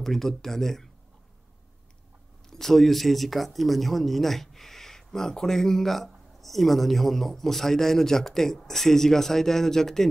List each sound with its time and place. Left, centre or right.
0.0 s speech: centre
2.5 s speech: centre